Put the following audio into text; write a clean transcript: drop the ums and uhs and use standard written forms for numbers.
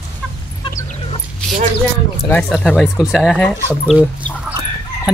Guys Atharva school से आया है, अब।